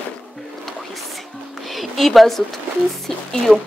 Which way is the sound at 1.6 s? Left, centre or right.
Centre.